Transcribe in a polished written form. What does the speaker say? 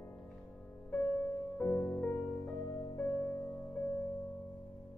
(no speech)